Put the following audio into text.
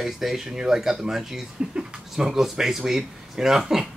Station. You're like, got the munchies, smoke a little space weed, you know?